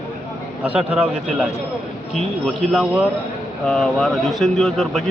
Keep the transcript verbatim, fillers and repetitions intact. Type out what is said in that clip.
असा ठराव घेतलेला आहे की वकिलावर अ, वार दिवसेंदिवस जर बघितलं.